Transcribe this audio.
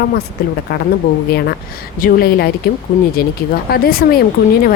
മാസത്തിലൂടെ കടന്നു പോവുകയാണ്. ജൂലൈയിലായിരിക്കും കുഞ്ഞ് ജനിക്കുക. അതേസമയം കുഞ്ഞിനെ